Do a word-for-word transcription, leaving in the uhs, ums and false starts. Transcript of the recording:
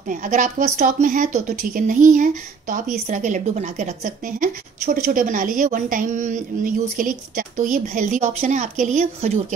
अगर आपके पास स्टॉक में है तो तो ठीक है, नहीं है तो आप इस तरह के लड्डू बना के रख सकते हैं। छोटे छोटे बना लीजिए one time use के लिए, तो ये हेल्दी ऑप्शन है आपके लिए खजूर के।